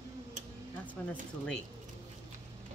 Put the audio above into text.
That's when it's too late.